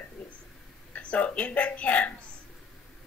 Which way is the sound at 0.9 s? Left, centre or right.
Left.